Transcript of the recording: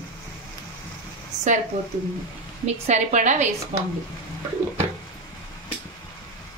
సరిపోతుంది. మీకు సరిపడా వేసుకోండి.